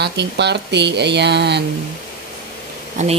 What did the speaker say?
Aking party, ayan. Ano.